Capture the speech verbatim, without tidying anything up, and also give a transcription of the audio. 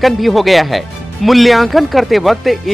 भी हो गया है। मूल्यांकन करते वक्त।